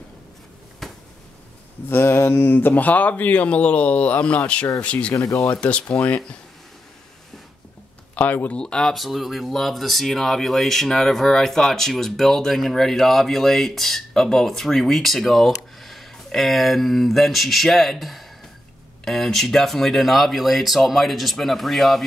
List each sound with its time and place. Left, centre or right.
0.8 s a sound: centre
1.9 s speech: left
5.1 s speech: left
5.5 s speech: left
8.1 s speech: left
8.5 s speech: centre
8.9 s speech: centre